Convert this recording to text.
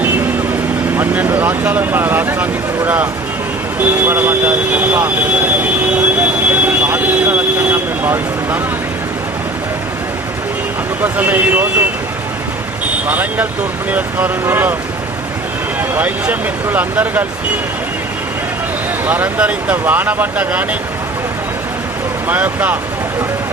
12 రాష్ట్రాలకు మన రాష్ట్రాన్ని నుంచి కూడా ఇవ్వడం అంటే అది గొప్ప సాధించిన లక్ష్యంగా మేము భావిస్తున్నాం. అందుకోసమే ఈరోజు వరంగల్ తూర్పు నియోజకవర్గంలో వైశ్య మిత్రులు అందరూ కలిసి వారందరూ ఇంత వానబడ్డా కానీ మా యొక్క